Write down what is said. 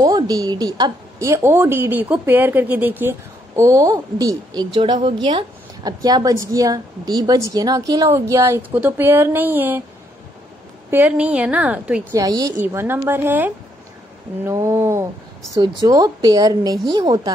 ODD। अब ये ODD को पेयर करके देखिए, OD एक जोड़ा हो गया, अब क्या बच गया, D बच गया ना, अकेला हो गया, इसको तो पेयर नहीं है, पेयर नहीं है ना, तो क्या ये इवन नंबर है? नो। सो जो पेयर नहीं होता।